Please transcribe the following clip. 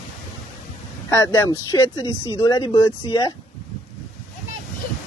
Help them straight to the sea. Don't let the birds see, eh?